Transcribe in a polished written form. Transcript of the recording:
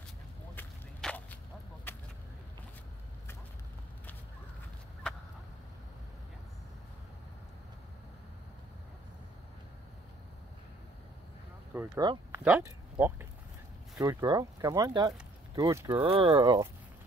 And fourth, Zane Walk. That's about the best. Good girl. Dot, walk. Good girl. Come on, Dot. Good girl.